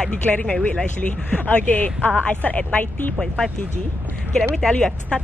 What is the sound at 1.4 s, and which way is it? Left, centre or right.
A woman's voice, left.